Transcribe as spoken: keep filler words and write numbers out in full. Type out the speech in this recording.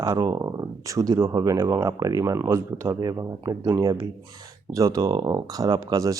আরও সুদৃঢ় হবেন এবং আপনার ইমান মজবুত হবে এবং আপনার দুনিয়াবি যত খারাপ কাজ আছে।